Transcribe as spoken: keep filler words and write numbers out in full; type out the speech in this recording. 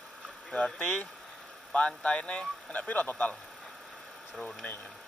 Berarti pantai ini enak piro total? Seru nih.